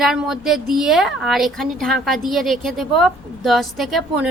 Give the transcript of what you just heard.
মধ্যে দিয়ে আর এখানে ঢাকা দিয়ে রেখে দেব 10 থেকে 15।